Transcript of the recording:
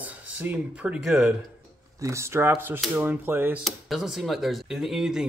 Seem pretty good. These straps are still in place. Doesn't seem like there's anything